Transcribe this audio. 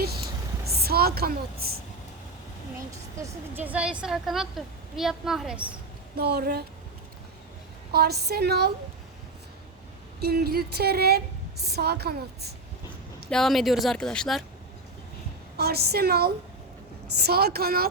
Sağ kanat. Manchester City Cezayir sağ kanat Riyad Mahrez. Doğru. Arsenal, İngiltere sağ kanat. Devam ediyoruz arkadaşlar. Arsenal sağ kanat.